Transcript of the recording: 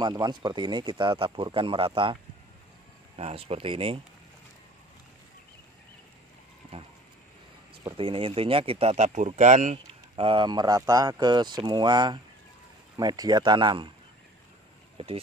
Teman-teman, seperti ini kita taburkan merata. Nah, seperti ini. Nah, seperti ini intinya kita taburkan merata ke semua media tanam. Jadi.